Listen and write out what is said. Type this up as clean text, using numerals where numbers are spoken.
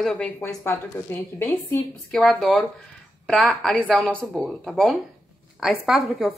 Eu venho com a espátula que eu tenho aqui, bem simples, que eu adoro, pra alisar o nosso bolo, tá bom? A espátula que eu